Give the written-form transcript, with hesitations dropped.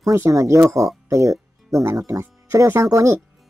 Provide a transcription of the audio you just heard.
本書の利用法という文が載ってます。それを参考に、